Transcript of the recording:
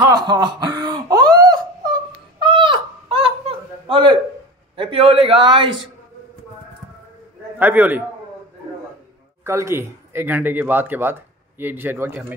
अरे happy Holi guys, happy Holi. कल की 1 घंटे के बाद ये डिसाइड हुआ कि हमें।